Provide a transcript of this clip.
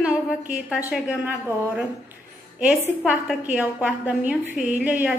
Novo aqui, tá chegando agora. Esse quarto aqui é o quarto da minha filha e a